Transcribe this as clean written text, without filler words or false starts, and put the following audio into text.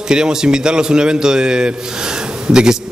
Queríamos invitarlos a un evento de que